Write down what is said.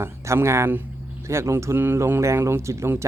ทำงาน ถ้าอยากลงทุนลงแรงลงจิตลงใจ